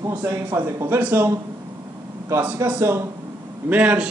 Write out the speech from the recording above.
Conseguem fazer conversão, classificação, merge.